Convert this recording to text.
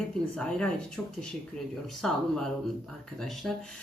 Hepinize ayrı ayrı çok teşekkür ediyorum. Sağ olun, var olun arkadaşlar.